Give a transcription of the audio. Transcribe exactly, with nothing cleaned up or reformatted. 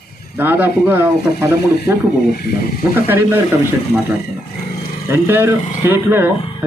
దాదాపుగా ఒక పదమూడు కోట్లు పోగొట్టుకున్నారు. ఒక కరీంనగర్ కమిషనరేట్ మాట్లాడుతున్నా, ఎంటైర్ స్టేట్లో.